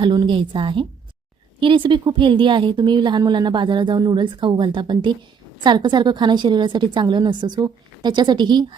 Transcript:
हलवून घ्यायचं आहे. ही रेसिपी खूप हेल्दी आहे. तुम्ही लहान मुलांना बाजारात जाऊन नूडल्स खाऊ घालता, पण ते सारखं सारखं खाणं शरीरासाठी चांगलं नसतं. सो त्याच्यासाठी ही.